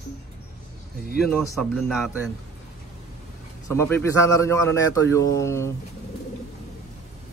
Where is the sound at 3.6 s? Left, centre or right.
Centre.